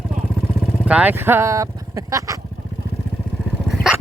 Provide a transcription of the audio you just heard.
ขายครับ